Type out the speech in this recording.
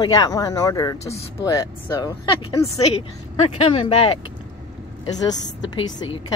I got one order to split, so I can see we're coming back. Is this the piece that you cut?